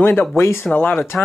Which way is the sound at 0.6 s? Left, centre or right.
Left.